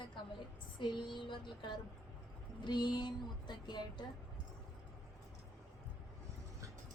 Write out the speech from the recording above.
കമ്മൽ silver colour green മുത്തൊക്കെ ആയിട്ട്.